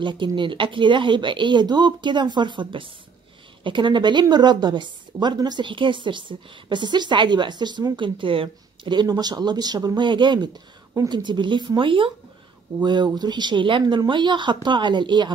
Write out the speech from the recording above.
لكن الأكل ده هيبقى إيه، يا دوب كده مفرفط بس، لكن أنا بلم الردة بس. وبرده نفس الحكاية السرس، بس السرس عادي بقى، السرس ممكن لأنه ما شاء الله بيشرب المية جامد، ممكن تبليه في مية وتروحي شايلاه من المية حطاه على الايه، على.